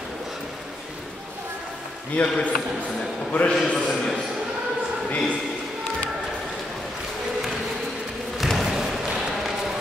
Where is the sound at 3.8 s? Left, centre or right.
Centre.